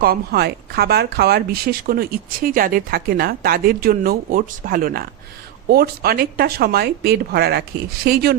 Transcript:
কম হয়, খাবার খাওয়ার বিশেষ কোনো ইচ্ছেই যাদের থাকে না, তাদের জন্যও ওটস ভালো না। ওটস অনেকটা সময় পেট ভরা রাখে, সেই জন্য।